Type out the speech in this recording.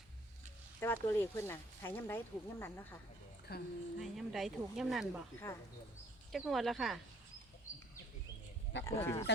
แต่ว่าตัวเลขเพิ่นน่ะให้ย่ำใดถูกย่ำนั้นเนาะค่ะ ค่ะ ให้ยำใดถูกยำนั่นบ่ ค่ะ จักงวดแล้วค่ะ นับถึง